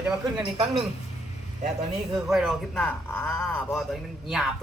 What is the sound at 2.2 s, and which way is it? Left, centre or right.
Speech, centre.